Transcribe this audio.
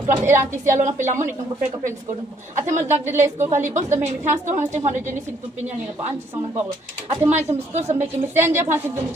Class 8 anti si alo nangpelam mo netum kaprek kaprek school. Athema dak Delhi school kali bos dame methang school hang chinghon ajoine si netum pini arni lapu-an chesong nangkoklo. Athema netum school sitame kemesenji aphan si netum